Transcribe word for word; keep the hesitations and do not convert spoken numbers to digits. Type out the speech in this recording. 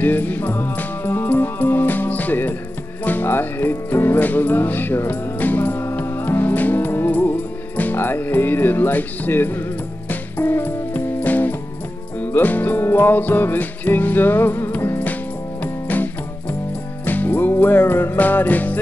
Sin. Said, I hate the revolution. Ooh, I hate it like sin. But the walls of his kingdom were wearing mighty thin.